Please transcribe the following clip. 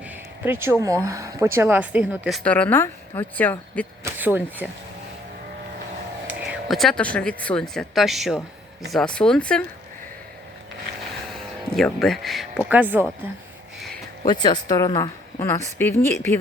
Причому почала стигнути сторона, оця від сонця. Оця то, що від сонця, та, що за сонцем, як би показати. Оця сторона у нас.